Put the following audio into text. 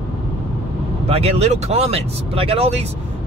But I get little comments. But I got all these.